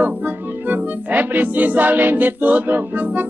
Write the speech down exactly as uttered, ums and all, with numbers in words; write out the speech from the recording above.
É preciso, além de tudo,